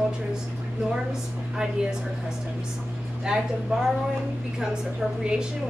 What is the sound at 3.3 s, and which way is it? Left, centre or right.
Speech, centre.